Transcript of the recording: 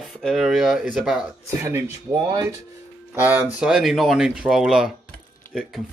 Area is about 10 inch wide, and so any 9-inch roller, it can